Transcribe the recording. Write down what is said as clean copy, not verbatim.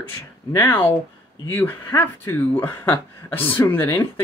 Now you have to assume that anything